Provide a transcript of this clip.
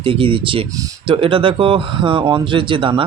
দেখিয়ে দিচ্ছি। তো এটা দেখো অন্ধ্রের যে দানা।